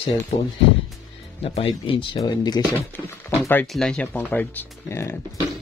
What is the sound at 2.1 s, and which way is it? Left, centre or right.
Speech, left.